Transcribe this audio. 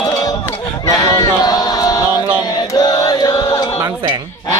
ลอง ลอง ลอง บางแสง